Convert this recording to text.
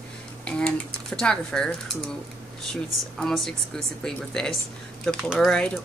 And photographer who shoots almost exclusively with this, the Polaroid.